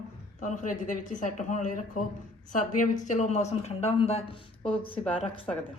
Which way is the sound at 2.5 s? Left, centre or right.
Left.